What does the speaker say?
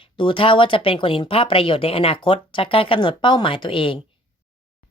ดูท่าว่าจะเป็นคนเห็นภาพประโยชน์ในอนาคตจากการกำหนดเป้าหมายตัวเอง